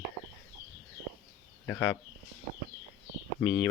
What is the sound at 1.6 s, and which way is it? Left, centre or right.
Speech, centre.